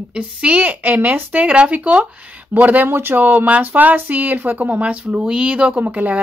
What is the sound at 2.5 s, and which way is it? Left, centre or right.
Speech, right.